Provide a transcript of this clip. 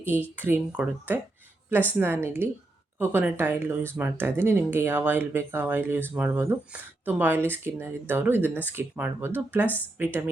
ಈ ಕ್ರೀಮ್ ಕೊಡುತ್ತೆ. ಪ್ಲಸ್ ನಾನಿಲ್ಲಿ coconut oil use ಮಾಡ್ತಾಯಿದ್ದೀನಿ. ನಿಮಗೆ ಯಾವ ಆಯಿಲ್ ಬೇಕೋ ಆ ಆಯಿಲ್ ಯೂಸ್ ಮಾಡ್ಬೋದು. ತುಂಬ ಆಯಿಲಿ ಸ್ಕಿನ್ನಲ್ಲಿದ್ದವರು ಇದನ್ನು ಸ್ಕಿಪ್ ಮಾಡ್ಬೋದು. Plus vitamin.